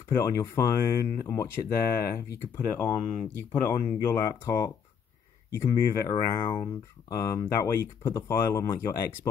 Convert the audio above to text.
Could put it on your phone and watch it there. You could put it on your laptop. You can move it around. That way you could put the file on like your Xbox.